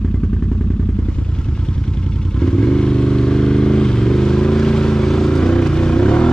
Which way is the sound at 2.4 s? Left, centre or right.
Centre.